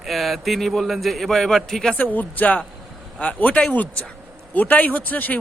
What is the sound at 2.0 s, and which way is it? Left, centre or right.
A woman's voice, left.